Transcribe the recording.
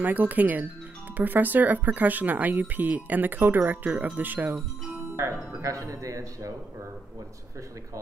Michael Kingan, the professor of percussion at IUP and the co-director of the show. All right, the Percussion and Dance Show, or what it's officially called.